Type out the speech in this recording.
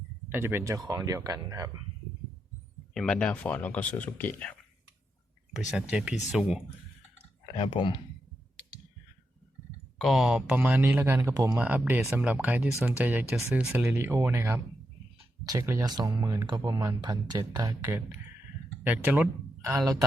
น่าจะเป็นเจ้าของเดียวกันนะครับ มีมาด้าฟอร์ดแล้วก็ซูซูกิครับ บริษัท JP ซูนะครับผม ก็ประมาณนี้แล้วกันครับผมมาอัปเดตสำหรับใครที่สนใจอยากจะซื้อ Celerio นะครับ เช็คระยะ 20,000 ก็ประมาณ 1,700 ถ้าเกิด อยากจะลดเราตัด